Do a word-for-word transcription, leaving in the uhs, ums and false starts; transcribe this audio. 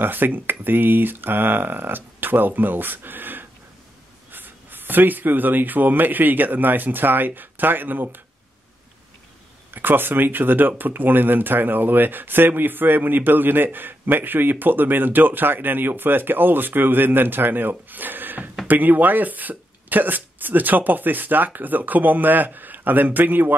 I think these are twelve mils. Three screws on each one. Make sure you get them nice and tight. Tighten them up across from each other. Don't put one in then tighten it all the way. Same with your frame when you're building it. Make sure you put them in and don't tighten any up first. Get all the screws in, then tighten it up. Bring your wires, take the, the top off this stack that'll come on there, and then bring your wires.